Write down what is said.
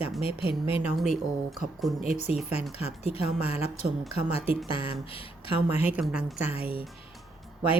จากแม่เพนแม่น้องลีโอ ขอบคุณ FC แฟนคลับที่เข้ามารับชมเข้ามาติดตาม เข้ามาให้กำลังใจ ไว้